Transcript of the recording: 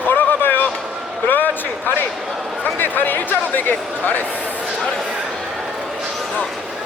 걸어가봐요. 그렇지. 다리. 상대 다리 일자로 되게. 잘했어. 잘했어.